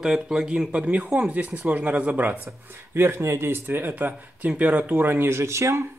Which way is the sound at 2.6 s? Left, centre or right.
Right.